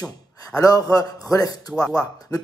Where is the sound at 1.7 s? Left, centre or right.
Centre.